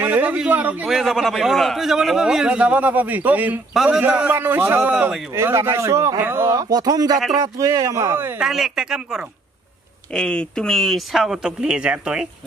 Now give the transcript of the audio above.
তই যাব নাপাবি। তই যাব নাপাবি। যাব নাপাবি। মানুহ হিচাপত এই বানাইছো। প্ৰথম যাত্ৰাটোৱে আমাৰ। তাহলে একটা কাম করো, এই তুমি স্বাগতক লিয়ে যা তই।